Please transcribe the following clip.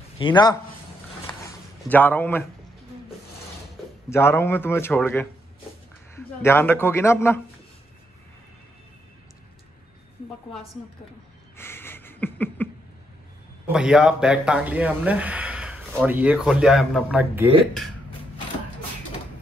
हीना जा रहा हूँ मैं, जा रहा हूँ मैं तुम्हें छोड़ के, ध्यान रखोगी ना अपना? बकवास मत करो। भैया बैग टांग लिए हमने और ये खोल लिया है हमने अपना गेट।